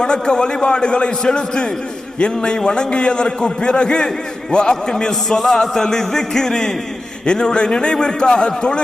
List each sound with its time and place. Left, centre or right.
0.0 s a man's voice: left
4.5 s music: left
7.3 s a man's voice: left
7.9 s music: left